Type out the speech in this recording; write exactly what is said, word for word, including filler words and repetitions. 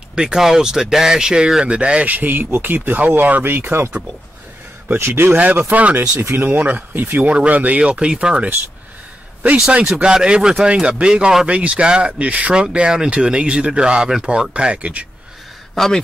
because the dash air and the dash heat will keep the whole R V comfortable. But you do have a furnace if you wanna if you wanna run the E L P furnace. These things have got everything a big R V's got, just shrunk down into an easy to drive and park package. I mean,